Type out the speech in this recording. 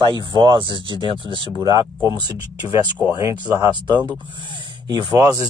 Sair vozes de dentro desse buraco, como se tivesse correntes arrastando, e vozes.